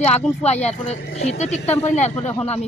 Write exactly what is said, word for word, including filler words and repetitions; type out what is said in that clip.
আগুন ফুয়াই, এরপরে শীতে টিকতাম পারি না, এরপরে এখন আমি।